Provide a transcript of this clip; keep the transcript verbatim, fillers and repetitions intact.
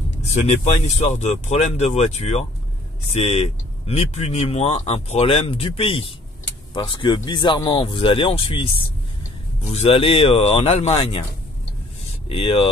Ce n'est pas une histoire de problème de voiture, c'est ni plus ni moins un problème du pays. Parce que bizarrement, vous allez en Suisse, vous allez euh, en Allemagne, et euh,